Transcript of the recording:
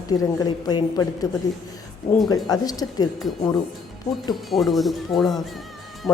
மந்திரங்களை பயன்படுத்துவது உங்கள் அதிர்ஷ்டத்திற்கு ஒரு பூட்டு போடுவது போலாகும்.